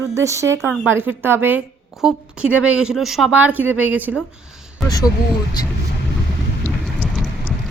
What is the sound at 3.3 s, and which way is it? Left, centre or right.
Speech, right.